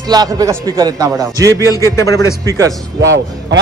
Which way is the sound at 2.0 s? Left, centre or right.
Centre.